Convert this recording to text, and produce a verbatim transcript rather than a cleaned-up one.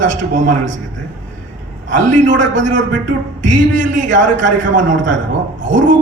ಅಷ್ಟು ಬಹುಮಾನಗಳು ಸಿಗುತ್ತೆ. ಅಲ್ಲಿ ನೋಡಕ್ ಬಂದಿರೋರು ಬಿಟ್ಟು ಟಿವಿಯಲ್ಲಿ ಯಾರು ಕಾರ್ಯಕ್ರಮ ನೋಡ್ತಾ ಇದ್ದಾರೋ ಅವ್ರಿಗೂ.